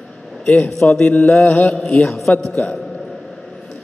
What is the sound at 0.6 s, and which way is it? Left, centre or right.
Speech, left.